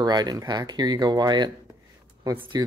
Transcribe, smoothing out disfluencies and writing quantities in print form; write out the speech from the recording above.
Koraidon pack. Here you go, Wyatt. Let's do